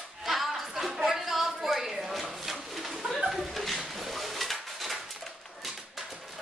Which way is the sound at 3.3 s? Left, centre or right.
Centre.